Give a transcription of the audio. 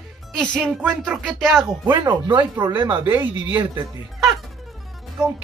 Y si encuentro, ¿qué te hago? Bueno, no hay problema, ve y diviértete. ¡Ja! ¿Con